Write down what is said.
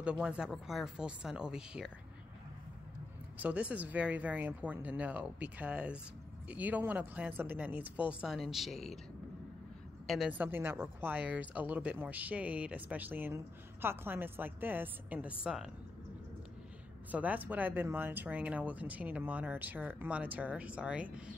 The ones that require full sun over here. So this is very, very important to know because you don't want to plant something that needs full sun and shade, and then something that requires a little bit more shade, especially in hot climates like this, in the sun. So that's what I've been monitoring, and I will continue to monitor.